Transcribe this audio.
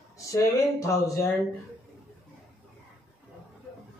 7,000।